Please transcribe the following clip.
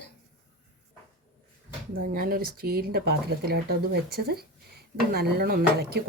ഞാനൊരു സ്റ്റീലിന്റെ പാത്രത്തിലാട്ടോ അത് വെച്ചത്. ഇത് നല്ലോണം ഒന്ന് ഇളക്കി.